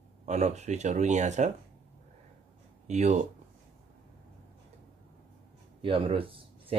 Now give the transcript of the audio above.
On off स्विचहरू यहाँ छ। यो हाम्रो।